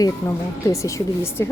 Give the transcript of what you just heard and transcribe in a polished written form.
Блакитному 1200.